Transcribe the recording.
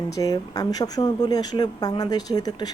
যে আমি সবসময় বলি আসলে বাংলাদেশ যেহেতু একটা